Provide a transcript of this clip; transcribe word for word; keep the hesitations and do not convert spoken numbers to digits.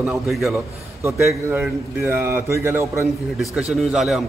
हांव थंय गेलो. सो ते थंय गेल्या उपरांत डिस्कशनूय जालें.